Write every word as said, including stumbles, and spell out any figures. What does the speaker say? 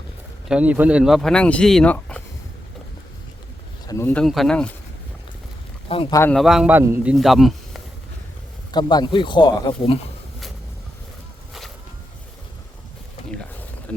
แถวนี้เพิ่นเอิ้นว่าพนังชีเนาะ ถนนทั้งพนัง ทางผ่านระหว่างบ้านดินดำ กับบ้านคุยข้อครับผม นี่แหละถ